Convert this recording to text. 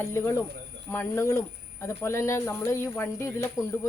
കല്ലുകളും മണ്ണുകളും അതുപോലെ തന്നെ നമ്മൾ ഈ വണ്ടി ഇതിലെ കൊണ്ടുപോയി.